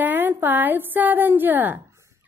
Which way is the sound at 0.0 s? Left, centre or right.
Right.